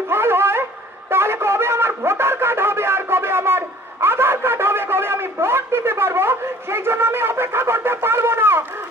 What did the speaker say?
ফল হয় তাহলে কবে আমার ভোটার কার্ড হবে আর কবে আমার আধার কার্ড হবে, কবে আমি ভোট দিতে পারবো, সেই জন্য আমি অপেক্ষা করতে পারবো না।